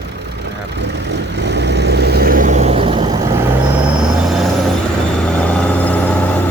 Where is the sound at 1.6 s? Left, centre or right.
Right.